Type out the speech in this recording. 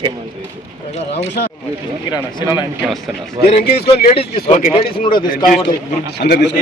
మీరు ఇంకే తీసుకోండి, లేడీస్ తీసుకోండి, లేడీస్ కూడా తీసుకోవాలి. అందరు.